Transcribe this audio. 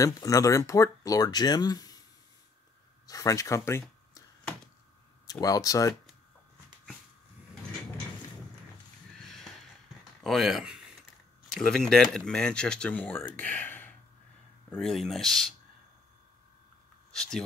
Another import, Lord Jim, French company, Wildside. Oh yeah, Living Dead at Manchester Morgue. Really nice steel.